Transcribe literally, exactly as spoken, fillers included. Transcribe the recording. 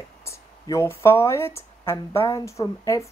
You're fired and banned from every.